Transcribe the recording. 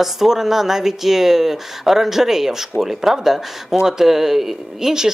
Створена навіть оранжерея в школі, правда? От, інші